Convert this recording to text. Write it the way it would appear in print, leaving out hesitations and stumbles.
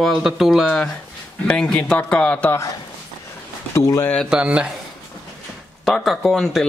Tuolta tulee penkin takaata, tulee tänne takakontille.